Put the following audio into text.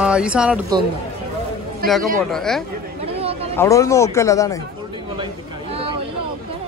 ഈ സാധനം എടുത്തൊന്ന് ഇതിലൊക്കെ പോട്ടെ. അവിടെ ഒരു നോക്കല്ല, അതാണ്.